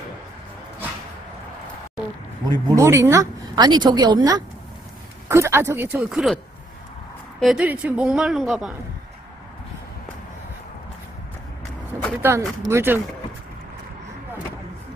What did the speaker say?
우리 물 있나? 아니, 저기 없나? 저기 그릇. 애들이 지금 목마른가 봐. 일단 물 좀.